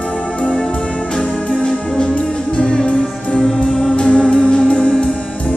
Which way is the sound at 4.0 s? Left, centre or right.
Left.